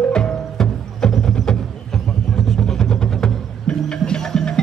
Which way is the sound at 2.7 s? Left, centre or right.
Centre.